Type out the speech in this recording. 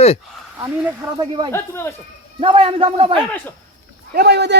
আমি এনে খারাপ থাকি ভাই। তুমি বসো। না ভাই, আমি যাবো না ভাই। বসো। এ ভাই, ওই।